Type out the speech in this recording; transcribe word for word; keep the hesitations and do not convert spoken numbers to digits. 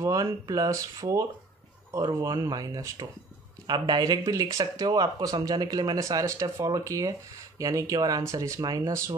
One plus four और one minus two. आप direct भी लिख सकते हो, आपको समझाने के लिए मैंने सारे स्टेप फॉलो किए हैं। यानी कि और answer is minus.